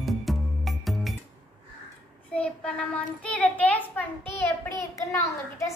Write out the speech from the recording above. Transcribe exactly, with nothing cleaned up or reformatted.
So இப்போ நம்ம வந்துட்டு இதை டேஸ்ட் பண்ணிட்டு எப்படி இருக்குன்னு நான் உங்ககிட்ட.